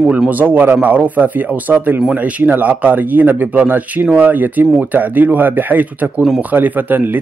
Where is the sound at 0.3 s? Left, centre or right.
Right.